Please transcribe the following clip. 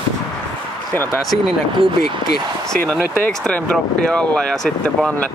Siinä on tää sininen kubikki. Siinä on nyt Extreme Droppi alla ja sitten vanne.